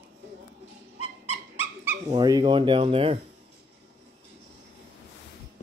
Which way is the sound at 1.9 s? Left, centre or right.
Centre.